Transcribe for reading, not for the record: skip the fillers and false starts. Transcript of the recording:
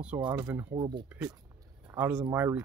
Also out of an horrible pit, out of the miry.